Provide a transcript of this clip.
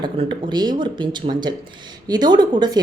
நடக்கணுன்ட்டு ஒரே ஒரு பிஞ்ச் மஞ்சள் இதோடு கூட.